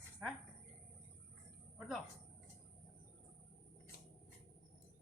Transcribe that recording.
ഏ? എടുത്തോ.